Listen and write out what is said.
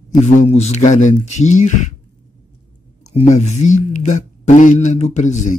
E vamos garantir uma vida plena no presente.